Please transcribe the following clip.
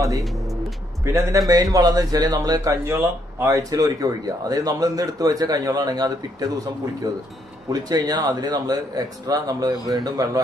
മതി. പിന്നെ ഇതിന്റെ മെയിൻ വളം എന്ന് വെച്ചാൽ നമ്മൾ കഞ്ഞിവെള്ളം ആഴ്ചയിൽ ഒരിക്കൽ ഒഴിക്കുക. അതായത് നമ്മൾ ഇന്ന് എടുത്ത് വെച്ച കഞ്ഞിവെള്ളം ആണെങ്കിൽ അത് പിറ്റേ ദിവസം പുളിക്കും. അത് പുളിച്ചു കഴിഞ്ഞാൽ അതിൽ നമ്മൾ എക്സ്ട്രാ നമ്മൾ വീണ്ടും വെള്ളം.